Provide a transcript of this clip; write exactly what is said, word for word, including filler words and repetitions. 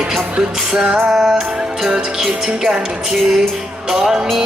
คำปรึกษา เธอจะคิดถึงกันอีกที ตอนมี